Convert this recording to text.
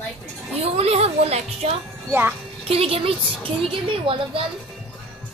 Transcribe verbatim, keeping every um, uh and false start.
You only have one extra? Yeah. Can you give me? Can you give me one of them?